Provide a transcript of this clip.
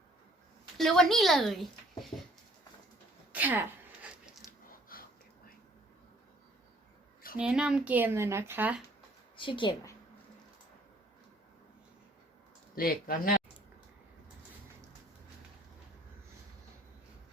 หรือวันนี้เลย ค่ะ แนะนำเกมเลยนะคะ ชื่อเกมอะไร เลขแล้วนะ